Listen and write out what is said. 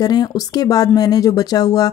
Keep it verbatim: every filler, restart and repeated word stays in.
करें। उसके बाद मैंने जो बचा हुआ।